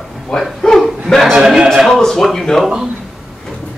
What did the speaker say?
What? Max, can you tell us what you know?